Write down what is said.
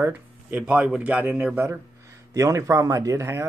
It probably would have got in there better. The only problem I did have